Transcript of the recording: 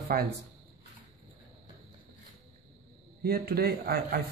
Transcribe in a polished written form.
Files. Here today I